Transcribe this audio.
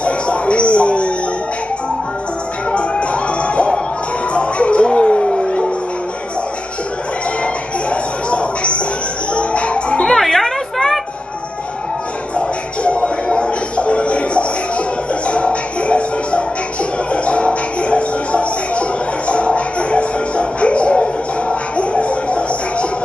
Ooh. Ooh. Come on, y'all, don't stop.